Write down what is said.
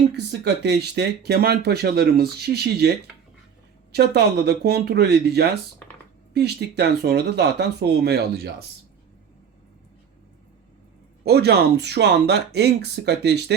En kısık ateşte Kemalpaşalarımız şişecek. Çatalla da kontrol edeceğiz. Piştikten sonra da zaten soğumaya alacağız. Ocağımız şu anda en kısık ateşte.